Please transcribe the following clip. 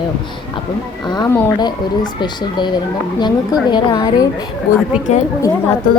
അപ്പം ആ മോടെ ഒരു സ്പെഷ്യൽ ഡേ വരുമ്പം ഞങ്ങൾക്ക് വേറെ ആരെയും ബോധിപ്പിക്കാൻ ഇല്ലാത്തത്.